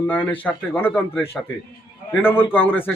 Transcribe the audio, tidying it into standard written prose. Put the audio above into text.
উন্নয়নের স্বার্থে, গণতন্ত্রের সাথে তৃণমূল কংগ্রেসের।